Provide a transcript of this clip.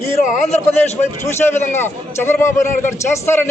ఈరోజు ఆంధ్రప్రదేశ్ వైపు చూసే విధంగా చంద్రబాబు నాయుడు గారు చేస్తారని.